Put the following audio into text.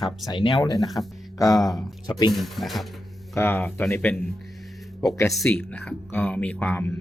ครับใส่แนวเลยนะครับ ก็สปริงนะครับ ก็ตัวนี้เป็น progressive นะครับ ก็มีความ